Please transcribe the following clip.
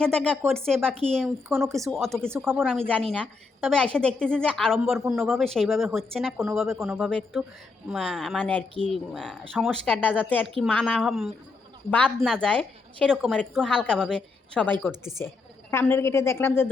নিষেধাজ্ঞা করছে বা কি কোনো কিছু অত কিছু খবর আমি জানি না। তবে এসে দেখতেছি যে আড়ম্বরপূর্ণভাবে সেইভাবে হচ্ছে না, কোনোভাবে কোনোভাবে একটু মানে আর কি সংস্কারটা যাতে আর কি মানা বাদ না যায় সেরকমের একটু হালকাভাবে সবাই করতেছে। সামনের গেটে দেখলাম যে।